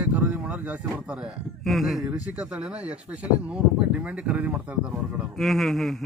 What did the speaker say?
ಖರೀದಿ ಮಾಡೋರು ಜಾಸ್ತಿ ಬರ್ತಾರೆ. ರಿಷಿಕಾ ತಳಿನ ಎಸ್ಪೆಷಲಿ 100 ರೂಪಾಯಿ ಡಿಮ್ಯಾಂಡ್ ಖರೀದಿ ಮಾಡ್ತಾ ಇರ್ತಾರೆ ಹೊರಗಡೆ. ಹ್ಮ್ ಹ್ಮ್ ಹ್ಮ್.